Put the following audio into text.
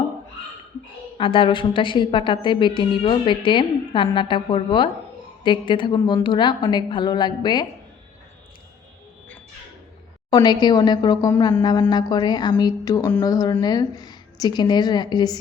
আদা রসুনটা শিলপাটাতে বেটে নিব, বেটে রান্নাটা করব। দেখতে থাকুন বন্ধুরা, অনেক ভালো লাগবে। অনেকে অনেক রকম রান্না বান্না করে, আমি একটু অন্য ধরনের চিকেনের রেসিপি।